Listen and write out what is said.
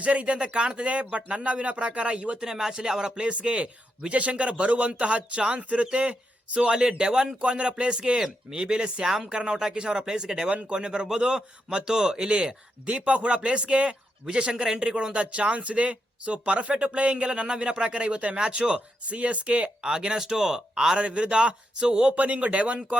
ಇದೆ ಅಂತ ಕಾಣ್ತಿದೆ. ಬಟ್ ನನ್ನ ವ್ಯೂನ ಪ್ರಕಾರ ಇವತ್ತಿನ ಮ್ಯಾಚ್ ಅಲ್ಲಿ ಅವರ ಪ್ಲೇಸ್ಗೆ ವಿಜಯ್ ಶಂಕರ್ ಬರುವಂತಹ ಚಾನ್ಸ್ ಇರುತ್ತೆ. ಸೊ ಅಲ್ಲಿ ಡೆವನ್ ಕಾನ್ವೆ ಪ್ಲೇಸ್ಗೆ may be Sam Karan out ಹಾಕಿ ಅವರ ಪ್ಲೇಸ್ಗೆ ಡೆವನ್ ಕಾನ್ವೆ ಬರ್ಬೋದು ಮತ್ತು ಇಲ್ಲಿ ದೀಪಕ್ ಹುಡಾ ಪ್ಲೇಸ್ಗೆ ವಿಜಯ್ ಶಂಕರ್ ಎಂಟ್ರಿ ಕೊಡುವಂತಹ ಚಾನ್ಸ್ ಇದೆ. So perfect playing ಎಲ್ಲ ನನ್ನ ವ್ಯೂನ ಪ್ರಕಾರ ಇವತ್ತಿನ match CSK against RR ವಿರುದ್ಧ. So opening Devon.